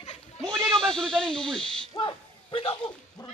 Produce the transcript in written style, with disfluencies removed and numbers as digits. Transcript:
Mukudia ndio basi sultani ndugu. Wewe, pita huku.